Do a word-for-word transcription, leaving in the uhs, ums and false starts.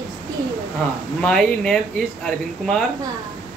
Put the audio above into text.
हाँ, my name is Arvind Kumar. हाँ।